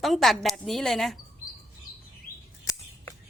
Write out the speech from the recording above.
ต้องตัดแบบนี้เลยนะ